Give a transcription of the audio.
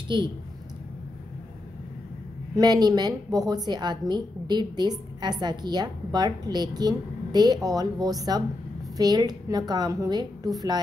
की। Many man बहुत से आदमी, did this ऐसा किया, बट लेकिन, they all वो सब, फेल्ड नाकाम हुए, टू फ्लाई।